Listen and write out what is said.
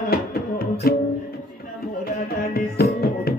Di na mora na ni suhut.